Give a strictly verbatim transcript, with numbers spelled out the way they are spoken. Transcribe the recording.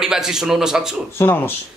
बाची सुनाउन सक्छु? सुनाउनुहोस्।